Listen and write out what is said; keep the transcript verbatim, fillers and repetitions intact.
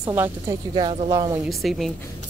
Also like to take you guys along when you see me.